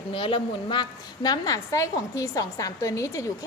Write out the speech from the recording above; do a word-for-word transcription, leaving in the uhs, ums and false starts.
เนื้อละมุนมาก น้ำหนักไส้ของ ที ยี่สิบสาม ตัวนี้จะอยู่แค่